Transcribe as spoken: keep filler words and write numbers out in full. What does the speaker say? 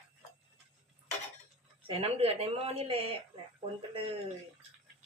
ใส่น้ำเดือดในหม้อนี่แหละนะคนไปเลย